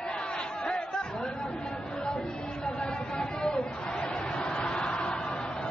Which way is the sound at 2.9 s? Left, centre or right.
Centre.